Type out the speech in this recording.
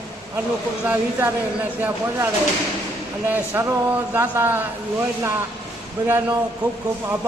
અનુકૂળતા વિચારે અને ત્યાં પહોંચાડે અને સર્વદાતા લોહીના બધાનો ખૂબ ખૂબ આભાર.